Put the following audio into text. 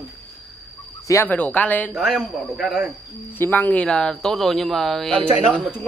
Thì em phải đổ cát lên. Đấy, em bảo đổ cát đây. Xi măng thì là tốt rồi nhưng mà chạy lợn mà Trung.